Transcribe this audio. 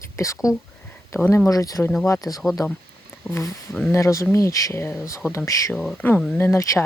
В піску, то вони можуть зруйнувати згодом, не розуміючи згодом, що, ну, не навчаючи.